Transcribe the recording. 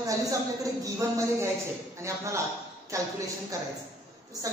Values आपल्याकडे given मध्ये घ्यायचे आणि आपल्याला कॅल्क्युलेशन करायचं. तर.